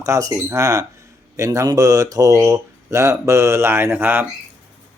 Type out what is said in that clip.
905 เป็นทั้งเบอร์โทรและเบอร์ไลน์นะครับ